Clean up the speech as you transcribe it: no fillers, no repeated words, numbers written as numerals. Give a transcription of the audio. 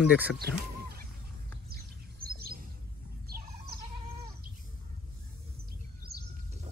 देख सकते हो।